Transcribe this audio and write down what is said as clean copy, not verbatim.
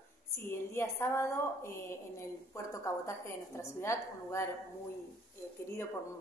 Sí, el día sábado en el puerto Cabotaje de nuestra ciudad, un lugar muy querido por